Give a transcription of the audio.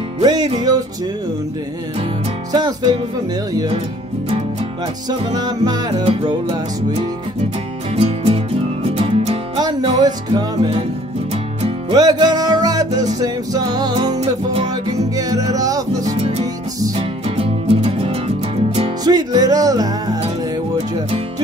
Radio's tuned in, sounds vaguely familiar, like something I might have wrote last week. I know it's coming. We're gonna write the same song before I can get it off the streets. Sweet little Alley, would you